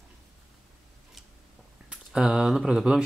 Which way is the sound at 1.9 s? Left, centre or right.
Centre.